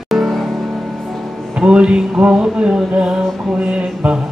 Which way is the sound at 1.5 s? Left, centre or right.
Right.